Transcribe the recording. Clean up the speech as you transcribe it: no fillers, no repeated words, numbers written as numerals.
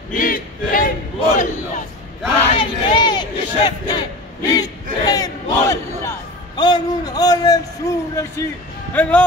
Mit den Mullahs! Keine Geschäfte mit den Mullahs! کانون‌های شورشی.